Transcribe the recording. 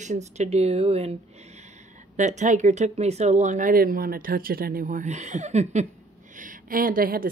To do, and that tiger took me so long I didn't want to touch it anymore. And I had to